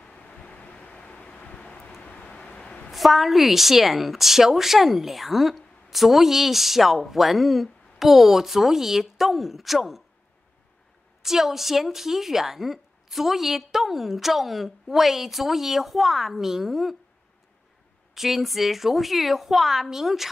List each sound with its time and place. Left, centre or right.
0.0 s vehicle: left
2.9 s a woman's voice: centre
11.2 s a woman's voice: centre
18.1 s a woman's voice: centre